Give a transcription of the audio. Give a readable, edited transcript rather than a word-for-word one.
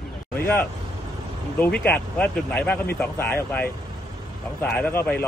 วันนี้ก็ ดูพิกัดว่าจุดไหนบ้างก็มี2สายออกไป2สายแล้วก็ไป